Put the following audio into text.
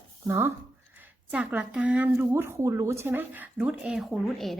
เนาะ จากหลักการ root คูณ root ใช่ไหม root a คูณ root a.